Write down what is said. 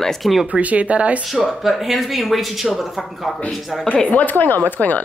Ice. Can you appreciate that, Ice? Sure, but Hannah's being way too chill about the fucking cockroaches. I don't Okay, what's going on? What's going on?